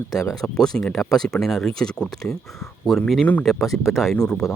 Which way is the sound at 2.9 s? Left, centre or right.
Centre.